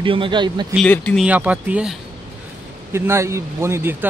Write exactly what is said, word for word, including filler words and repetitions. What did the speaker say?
Video में क्या इतना क्लियरिटी नहीं आ पाती है, इतना वो नहीं दिखता।